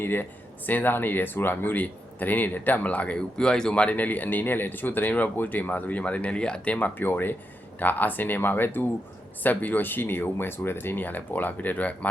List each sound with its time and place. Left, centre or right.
0.0 s speech: left
3.3 s speech: centre
6.7 s speech: left